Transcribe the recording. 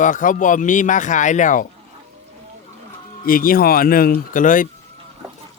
ว่าเขาบ่มีมาขายแล้ว อีกยี่ห้อหนึ่งก็เลย